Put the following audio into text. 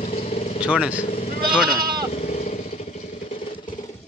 چھوڑ، چھوڑ۔